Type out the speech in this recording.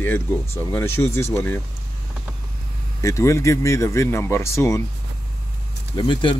8 Go. So I'm gonna choose this one here. It will give me the VIN number soon. Let me turn.